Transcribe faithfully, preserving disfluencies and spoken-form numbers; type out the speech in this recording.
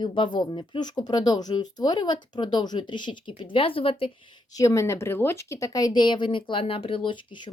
Бавовни. Плюшку продовжую створювати, продовжую трішечки підв'язувати. Ще в мене брелочки, така ідея виникла на брелочки, що